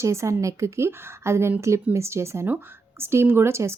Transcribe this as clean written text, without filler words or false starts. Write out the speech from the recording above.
చేశాను నెక్కి, అది నేను క్లిప్ మిస్ చేశాను. స్టీమ్ కూడా.